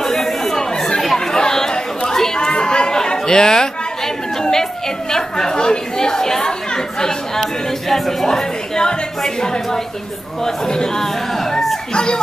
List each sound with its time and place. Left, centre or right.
0.0 s chatter: centre
4.4 s a sound: centre
7.9 s a woman's voice: centre
11.9 s speech: left